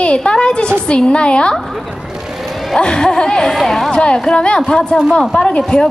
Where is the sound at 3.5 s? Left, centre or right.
Centre.